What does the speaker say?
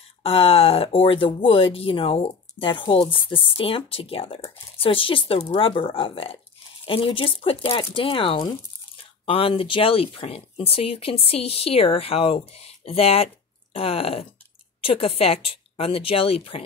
Or the wood, you know, that holds the stamp together. So it's just the rubber of it. And you just put that down on the Gelli print. And so you can see here how that took effect on the Gelli print.